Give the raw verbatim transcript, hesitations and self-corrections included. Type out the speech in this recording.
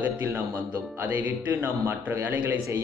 உலகத்தில் நாம் வந்தோம். அதை விட்டு நாம் மற்ற வேலைகளை செய்ய.